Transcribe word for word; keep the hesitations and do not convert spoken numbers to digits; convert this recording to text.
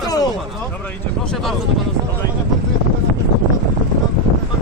Dobra, idzie. Proszę bardzo do pana.